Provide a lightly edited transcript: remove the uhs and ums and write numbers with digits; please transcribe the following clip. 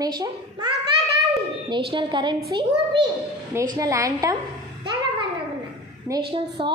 Nation, national currency, national anthem, national song.